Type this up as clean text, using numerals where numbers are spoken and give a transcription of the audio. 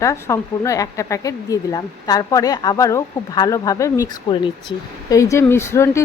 সম্পূর্ণ একটা প্যাকেট দিয়ে দিলাম। তারপরে আবারও খুব ভালোভাবে মিক্স করে নিচ্ছি। এই যে মিশ্রণটি